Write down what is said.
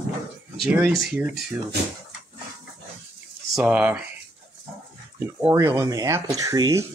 Jerry's here too. Saw an oriole in the apple tree.